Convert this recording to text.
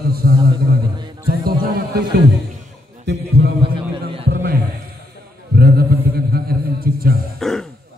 Ke sana kemari. Contohnya waktu itu tim bola voli Minang Permai berhadapan dengan HRM Jogja.